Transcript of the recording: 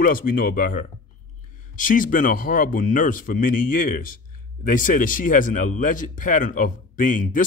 What else we know about her? She's been a horrible nurse for many years. They say that she has an alleged pattern of being